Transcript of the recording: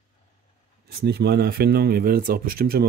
Ist nicht meine Erfindung, ihr werdet es auch bestimmt schon mal